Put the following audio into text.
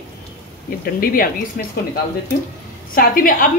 ये डंडी भी आ गई इसमें, इसको निकाल देती हूँ। साथ ही में अब।